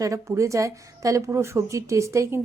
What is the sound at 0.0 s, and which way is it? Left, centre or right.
A woman's voice, right.